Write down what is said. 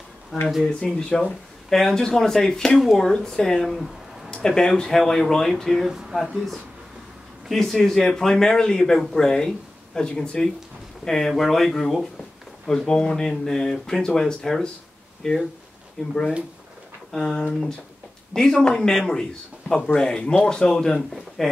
And seeing the show. I'm just going to say a few words about how I arrived here at this. This is primarily about Bray, as you can see, where I grew up. I was born in Prince of Wales Terrace here in Bray. And these are my memories of Bray, more so than